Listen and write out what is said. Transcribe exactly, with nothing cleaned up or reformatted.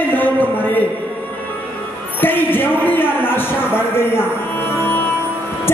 لوک مرے، کئی جیوندیاں لاشاں بن گئیاں۔